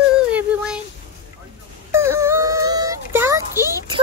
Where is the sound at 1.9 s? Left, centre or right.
Centre.